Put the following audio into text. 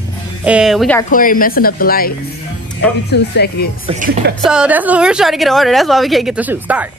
And we got Corey messing up the lights every 2 seconds. So that's what we're trying to get in order. That's why we can't get the shoot started.